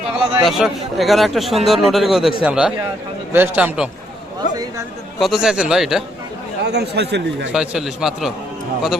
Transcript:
দর্শক, এখানে একটা সুন্দর লটারি করে দেখছি আমরা, বেশ টামটম। কত চাইছেন ভাই এটা? দাম 46। 46 মাত্র। কত?